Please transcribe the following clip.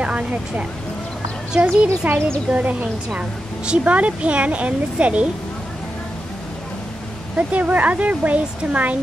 On her trip, Josie decided to go to Hangtown. She bought a pan in the city, but there were other ways to mine.